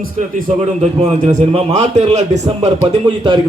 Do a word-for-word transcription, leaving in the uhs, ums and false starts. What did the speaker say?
ಸಂಸ್ಕೃತಿ ಸೊಗಡು ಧ್ವಜಭವನ ಸಿನಿಮಾ ಮಾತೆರ್ಲ ಡಿಸೆಂಬರ್ ಪದಿಮೂರು ತಾರೀಕು.